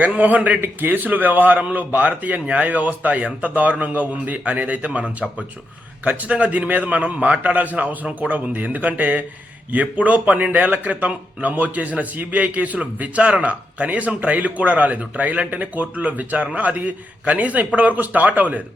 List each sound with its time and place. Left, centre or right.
0.0 s a man's voice: right
0.6 s a man's voice: right
6.1 s a man's voice: right